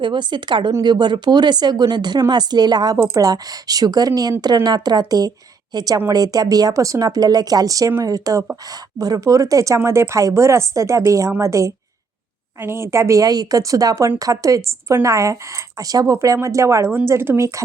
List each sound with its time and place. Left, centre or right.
0.0 s speech: right
0.8 s speech: right